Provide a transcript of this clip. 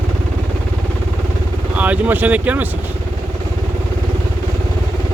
Ağacı maşa denk gelmesin.